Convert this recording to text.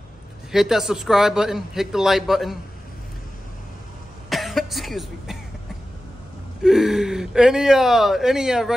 Hit that subscribe button, hit the like button. Excuse me. Any